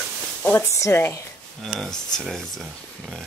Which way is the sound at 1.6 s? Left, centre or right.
Centre.